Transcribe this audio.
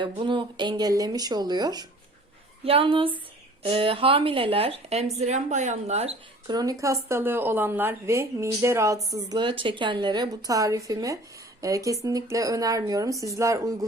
Bunu engellemiş oluyor. Yalnız hamileler, emziren bayanlar, kronik hastalığı olanlar ve mide rahatsızlığı çekenlere bu tarifimi kesinlikle önermiyorum. Sizler